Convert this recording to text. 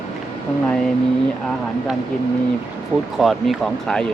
ข้างในมีอาหารการกินมี food court มีของขายอยู่